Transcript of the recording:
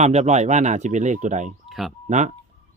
อมเรียบร้อยว่าน่าจะเป็นเลขตัวใด ครับ เนาะ